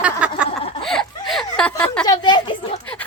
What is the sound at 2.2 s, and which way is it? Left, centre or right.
Speech, centre.